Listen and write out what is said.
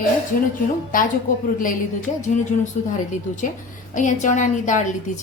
ઝીણું ઝીણું તાજું કોપરું જ લઈ લીધું છે, ઝીણું ઝીણું સુધારી લીધું છે. અહીંયા ચણાની દાળ લીધી છે.